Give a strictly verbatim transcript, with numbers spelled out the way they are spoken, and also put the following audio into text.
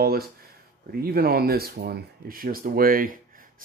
But even on this one, it's just the way.